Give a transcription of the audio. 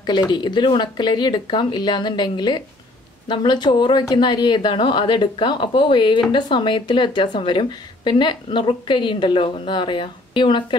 ഉണക്കലരി, ഇതിൽ ഉണക്കലരി എടുക്കാം, ഇല്ലാന്നുണ്ടെങ്കിൽ നമ്മൾ ചോറ് വയ്ക്കുന്ന അരി ഏതാണോ അതെടുക്കാം. അപ്പോൾ വേവിന്റെ സമയത്തിൽ വ്യത്യാസം വരും. പിന്നെ നുറുക്കരി ഉണ്ടല്ലോ, എന്താ പറയുക, ഈ ഉണക്കൽ.